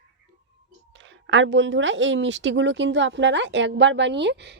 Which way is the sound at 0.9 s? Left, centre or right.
Right.